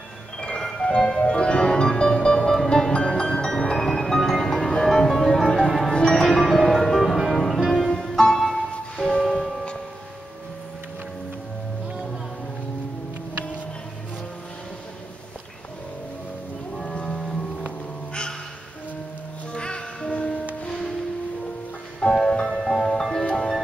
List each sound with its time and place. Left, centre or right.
0.4 s music: centre
16.9 s music: centre
19.5 s music: left
22.0 s music: centre